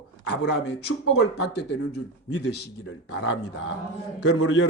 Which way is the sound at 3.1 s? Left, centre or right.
Left.